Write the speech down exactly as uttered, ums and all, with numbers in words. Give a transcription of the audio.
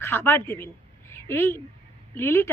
খাবার দেবেন। এই লিলিটা।